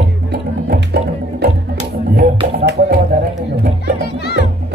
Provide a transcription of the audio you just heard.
Iya, sampun apa dereng niku?